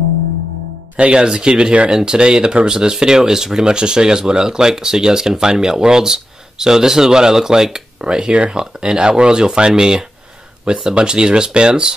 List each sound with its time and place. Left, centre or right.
1.1 s speech: right